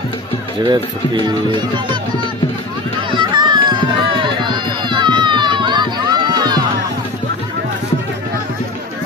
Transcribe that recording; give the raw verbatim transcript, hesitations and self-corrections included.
Javed Fakir.